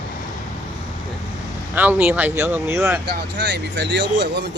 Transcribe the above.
เอามีไฟเขียวตรงนี้ด้วย เก้าใช่ มีไฟเลี้ยวด้วยเพราะมัน